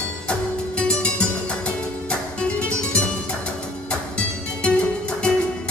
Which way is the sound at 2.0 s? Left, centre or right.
Centre.